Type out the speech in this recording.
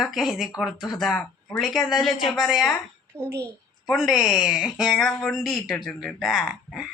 ഒക്കെ എഴുതി കൊടുത്തു. ഇതാ പുള്ളിക്ക് എന്തായാലും വെച്ചാ പറയാ പുണ്ടി. ഞങ്ങളെ പുണ്ടി ഇട്ടിട്ടുണ്ട് കേട്ടാ.